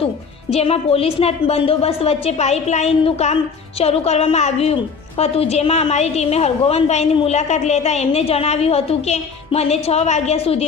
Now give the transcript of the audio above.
જેમાં પોલીસના બંદોબસ્ત વચ્ચે પાઇપલાઇનનું કામ શરૂ કરવામાં આવ્યું હતું. જેમાં અમારી ટીમે હરગોવનભાઈની મુલાકાત લેતા એમને જણાવ્યું હતું કે મને 6 વાગ્યા સુધી.